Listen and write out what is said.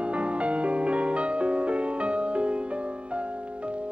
(no speech)